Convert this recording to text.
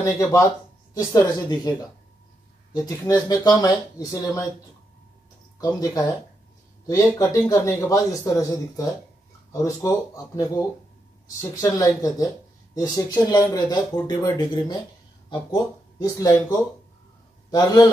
करने के बाद किस तरह से दिखेगा। ये थिकनेस में कम है इसीलिए मैं कम दिखाया। तो ये कटिंग करने के बाद इस तरह से दिखता है और उसको अपने को सेक्शन लाइन कहते हैं। ये सेक्शन लाइन रहता है 45 डिग्री में। आपको इस लाइन को पैरेलल।